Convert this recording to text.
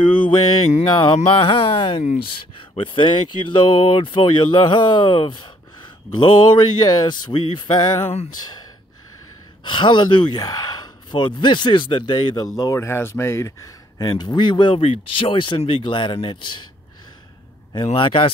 Renewing our minds. We thank you, Lord, for your love. Glory, yes, we found. Hallelujah. For this is the day the Lord has made, and we will rejoice and be glad in it. And like I